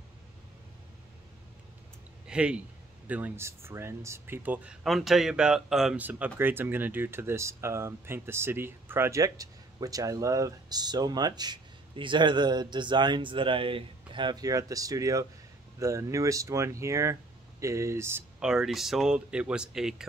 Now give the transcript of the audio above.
Hey, Billings friends, people. I want to tell you about some upgrades I'm going to do to this Paint the City project, which I love so much. These are the designs that I have here at the studio. The newest one here is already sold. It was a